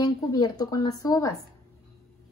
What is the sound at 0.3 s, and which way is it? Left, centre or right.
A woman's voice, centre.